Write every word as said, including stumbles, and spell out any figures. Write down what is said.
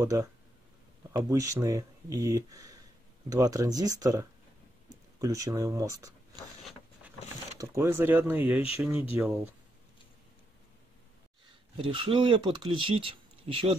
Обычные и два транзистора, включенные в мост. Такое зарядное я еще не делал. Решил я подключить еще.